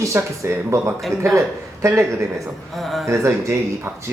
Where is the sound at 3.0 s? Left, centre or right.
Right.